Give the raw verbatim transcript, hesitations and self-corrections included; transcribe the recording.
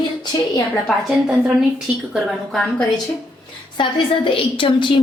છે એ આપણા પાચન તંત્રને ઠીક કરવાનું કામ કરે છે. સાથે સાથે એક ચમચી.